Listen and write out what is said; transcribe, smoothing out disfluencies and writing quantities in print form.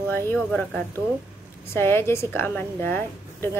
Warahmatullahi wabarakatuh. Saya Jessica Amanda dengan